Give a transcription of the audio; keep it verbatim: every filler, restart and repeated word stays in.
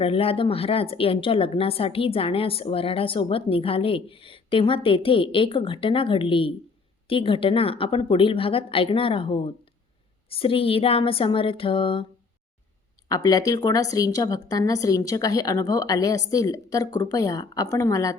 प्रल्हाद महाराज यांच्या लग्नासाठी जाण्यास वऱ्हाडासोबत निघाले तेव्हा तेथे एक घटना घडली. ती घटना आपण पुढील भागात ऐकणार आहोत. श्री राम समर्थ. आपल्यातील कोणा श्रींच्या भक्तांना श्रींचे काही अनुभव आले असतील तर कृपया आपण मला.